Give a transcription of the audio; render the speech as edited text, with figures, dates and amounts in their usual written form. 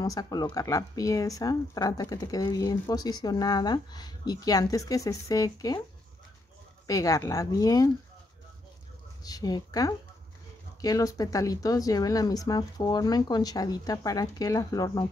Vamos a colocar la pieza, trata que te quede bien posicionada y que antes que se seque, pegarla bien. Checa que los petalitos lleven la misma forma enconchadita para que la flor no